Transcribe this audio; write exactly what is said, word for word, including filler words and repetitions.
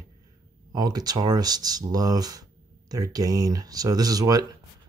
All guitarists love their gain. So this is what